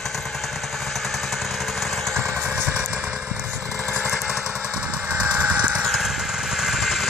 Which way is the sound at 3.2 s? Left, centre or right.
Left.